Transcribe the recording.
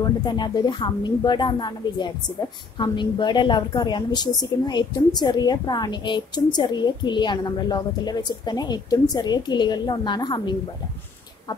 അതുകൊണ്ട് തന്നെ അതൊരു ഹമ്മിങ് ബേർഡാണെന്നാണ് വിചാരിച്ചത്. ഹമ്മിങ് ബേർഡ് എല്ലാവർക്കും അറിയാമെന്ന് വിശ്വസിക്കുന്നു. ഏറ്റവും ചെറിയ പ്രാണി, ഏറ്റവും ചെറിയ കിളിയാണ് നമ്മുടെ ലോകത്തിൽ വെച്ചിട്ട് തന്നെ ഏറ്റവും ചെറിയ കിളികളിൽ ഒന്നാണ് ഹമ്മിങ് ബേർഡ്.